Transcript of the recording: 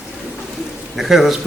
Нехай Господь.